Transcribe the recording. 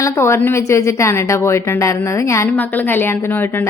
തോരനും വെച്ചിട്ടാണ് കേട്ടോ പോയിട്ടുണ്ടായിരുന്നത്. ഞാനും മക്കളും കല്യാണത്തിന് പോയിട്ടുണ്ടായിരുന്നു.